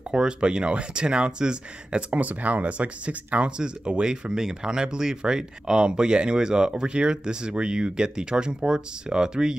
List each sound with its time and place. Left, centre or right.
0.1 s speech: centre